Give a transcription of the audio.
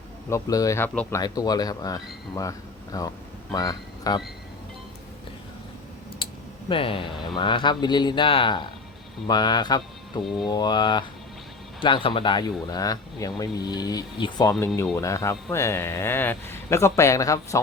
ลบเลยครับ ลบหลายตัวเลยครับ อ่ะ มา เอามาครับ แหม่มาครับบิลลิลิด้า มาครับตัว ร่างธรรมดาอยู่นะ ยังไม่มีอีกฟอร์มหนึ่งอยู่นะครับแหม แล้วก็แปลกนะครับ